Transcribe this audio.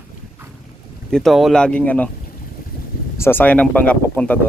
Dito ako laging ano, sasakay ng bangka papunta doon.